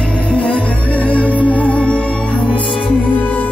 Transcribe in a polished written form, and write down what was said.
Ögon hans tyst.